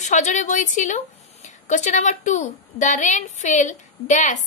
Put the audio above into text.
সজোরে বইছিল। Question number 2, the rain fell dash.